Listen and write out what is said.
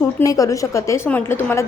Shoot नाही करू शकत आहे. सो म्हटलं तुम्हाला.